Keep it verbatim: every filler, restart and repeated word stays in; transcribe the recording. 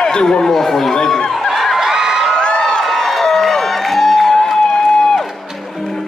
Do one more for you, thank you.